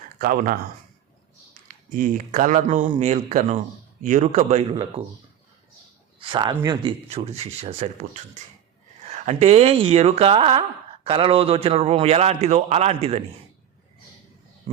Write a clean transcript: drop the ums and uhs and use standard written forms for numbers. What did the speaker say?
కావున ఈ కళను మేల్కను ఎరుక బయలులకు సామ్యం చేసి చూడు శిష్య, సరిపోతుంది. అంటే ఈ ఎరుక కలలో దోచిన రూపం ఎలాంటిదో అలాంటిదని.